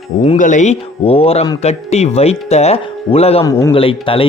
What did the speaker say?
உங்களை ஓரம் கட்டி வைத்த உலகம் உங்களை தலை